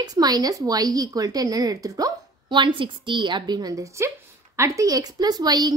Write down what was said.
X minus y equal to என்னன்னு எடுத்துட்டோம், 160 அப்படின்னு வந்துருச்சு. அடுத்து X plus Y.